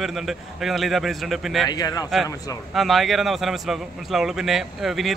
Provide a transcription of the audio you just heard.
വരുന്നുണ്ട്. അതൊക്കെ നല്ല രീതിയിൽ അഭിനയിച്ചിട്ടുണ്ട്. പിന്നെ നായികയാരെന്ന് അവസാനം മനസ്സിലാവുള്ളൂ. പിന്നെ വിനീത്.